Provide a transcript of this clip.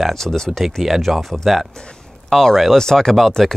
So this would take the edge off of that. All right, let's talk about the